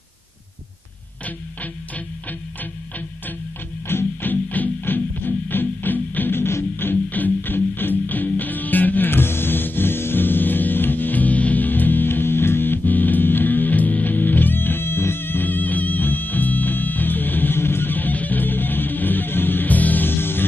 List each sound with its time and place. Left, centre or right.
3.8 s music: left